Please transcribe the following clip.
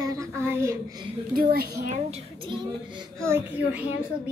That I do a hand routine, so like your hands will be.